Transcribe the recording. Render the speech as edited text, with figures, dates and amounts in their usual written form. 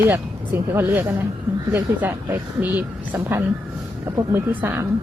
เลือกสิ่งที่เขาเลือกนะเลือกที่จะไปมีสัมพันธ์กับพวกมือที่สาม